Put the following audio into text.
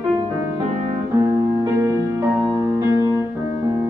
(no speech)